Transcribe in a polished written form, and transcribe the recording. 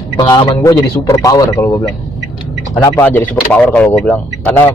Pengalaman gue jadi super power kalau gue bilang. Kenapa jadi super power kalau gue bilang? Karena